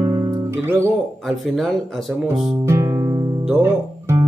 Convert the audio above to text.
Y luego al final hacemos Do.